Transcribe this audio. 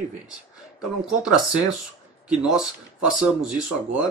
Então é um contrassenso que nós façamos isso agora.